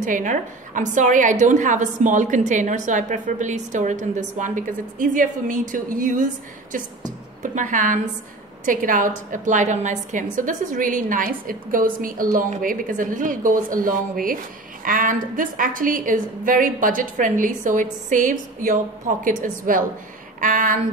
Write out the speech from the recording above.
Container. I'm sorry, I don't have a small container, so I preferably store it in this one because it's easier for me to use. Just put my hands, take it out, apply it on my skin. So this is really nice. It goes me a long way because a little goes a long way. And this actually is very budget friendly, so it saves your pocket as well. And